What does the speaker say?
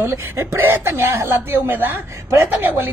Préstame a la tía Humedad, préstame abuelita.